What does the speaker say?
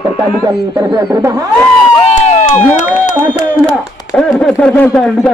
Pertandingan perempuan berbahaya. Ya, atau enggak? Offside terkontrol.